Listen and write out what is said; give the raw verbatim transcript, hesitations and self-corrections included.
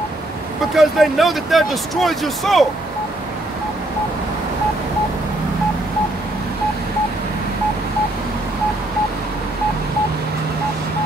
Because they know that that destroys your soul.